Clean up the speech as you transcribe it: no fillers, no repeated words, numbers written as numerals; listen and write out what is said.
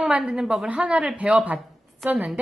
만드는 법을 하나를 배워봤었는데.